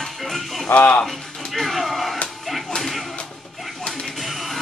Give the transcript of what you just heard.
Ah.